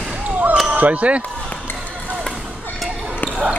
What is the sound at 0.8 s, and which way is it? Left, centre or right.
Speech, right.